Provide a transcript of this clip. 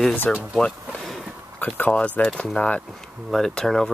Is or what could cause that to not let it turn over.